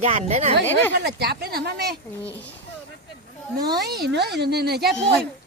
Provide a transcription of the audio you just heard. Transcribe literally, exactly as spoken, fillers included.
ย่านได้น่ะ เฮ้ยเฮ้ยเพิ่นละจับเลยนะมาแม่ นี่ เนยเนยเนยเนยยายปุ้ย